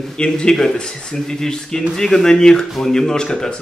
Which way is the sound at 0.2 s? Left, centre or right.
Centre.